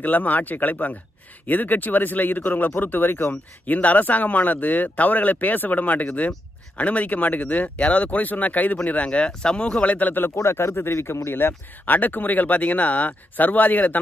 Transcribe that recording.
இல்லாமல் ஆட்சியை கலைப்பாங்க. எதிர்க்கட்சி வரிசையில் இருக்கிறவங்களை பொறுத்த வரைக்கும் இந்த அரசாங்கமானது தவறுகளை பேச விட மாட்டேங்குது, அனுமதிக்க மாட்டேங்குது. யாராவது குறை சொன்னால் கைது பண்ணிடுறாங்க. சமூக வலைத்தளத்தில் கூட கருத்து தெரிவிக்க முடியல. அடக்குமுறைகள் பார்த்தீங்கன்னா சர்வாதிகார.